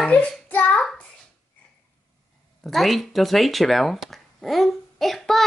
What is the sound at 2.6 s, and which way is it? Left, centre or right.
Speech, centre.